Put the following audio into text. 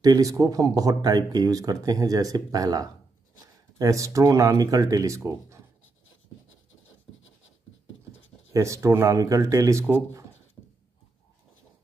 Telescope हम बहुत type के यूज करते हैं, जैसे पहला astronomical telescope, astronomical telescope.